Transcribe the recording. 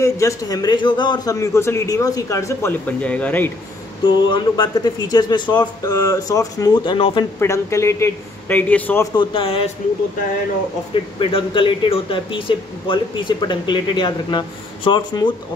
Just haemorrhage होगा और सब म्यूकोसल ईडीमा, उसी कारण से पॉलिप बन जाएगा, राइट। तो हम लोग बात करते हैं फीचर्स में, soft smooth and often pedunculated, right. ये सॉफ्ट होता है, स्मूथ होता है and often पेडंकुलेटेड होता है। पी से पॉलिप, पी से पेडंकुलेटेड याद रखना। Soft smooth.